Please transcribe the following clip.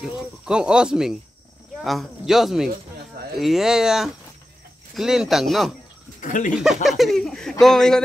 ¿Cómo? Osmin. Ah, Josmin. Y ella, Clinton, ¿no? Clinton. ¿Cómo me dijo?